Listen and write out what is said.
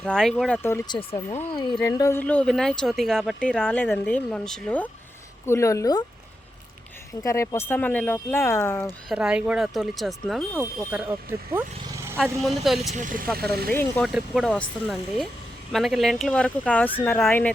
రాయి కూడా తోలిచ్చేసాము. ఈ 2 రోజులు వినాయక చవితి కాబట్టి రాలేదండి మనుషులు, కూలోళ్ళు. ఇంకా రేపు వస్తామనే లోపల రాయి కూడా తోలిచ్చేస్తున్నాం. ఒక ట్రిప్పు, అది ముందు తోలిచ్చిన ట్రిప్ అక్కడ ఉంది, ఇంకో ట్రిప్ కూడా వస్తుందండి. మనకి లెంట్ల వరకు కావాల్సిన రాయిని.